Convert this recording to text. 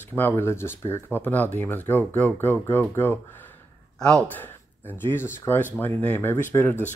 Come out, religious spirit. Come up and out, demons. Go, go, go, go, go. Out. In Jesus Christ's mighty name. Every spirit of